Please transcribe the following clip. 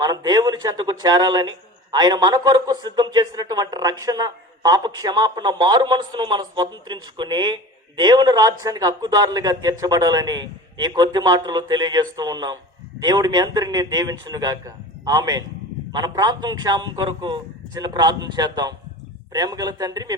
మనం దేవుని చెంతకు చేరాలని, ఆయన మన కొరకు సిద్ధం చేసినటువంటి రక్షణ, పాప క్షమాపణ, మారు మనసును మనం స్వతంత్రించుకుని దేవుని రాజ్యానికి హక్కుదారులుగా తీర్చబడాలని ఈ కొద్ది మాటలు తెలియజేస్తూ ఉన్నాం. దేవుడు మీ అందరినీ దీవించునుగాక. ఆమేన్. మన ప్రాంతం క్షేమం కొరకు చిన్న ప్రార్థన చేద్దాం. ప్రేమగల తండ్రి, మీ